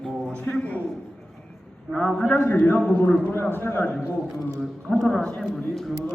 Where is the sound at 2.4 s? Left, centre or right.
Left.